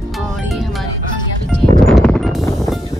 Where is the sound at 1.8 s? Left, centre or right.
Centre.